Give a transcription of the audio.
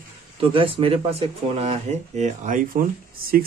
तो गाइस मेरे पास एक फ़ोन आया है, ये आईफोन 6।